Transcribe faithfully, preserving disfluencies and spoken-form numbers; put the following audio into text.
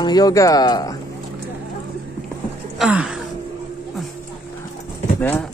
Yoga. Ah. Ya.